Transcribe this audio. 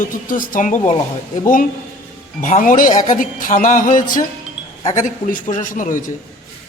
চতুর্থ স্তম্ভ বলা হয় এবং ভাঙড়ে একাধিক থানা হয়েছে, একাধিক পুলিশ প্রশাসনও রয়েছে।